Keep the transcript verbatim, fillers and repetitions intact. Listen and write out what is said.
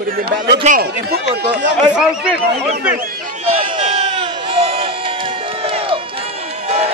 Good call. Hey, on the fifth, on the fifth.